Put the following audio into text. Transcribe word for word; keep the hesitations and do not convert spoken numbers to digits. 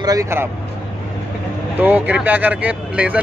भी खराब, तो कृपया करके लेजर।